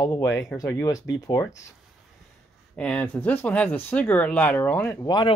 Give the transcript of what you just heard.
All the way. Here's our USB ports. And since this one has a cigarette lighter on it, why don't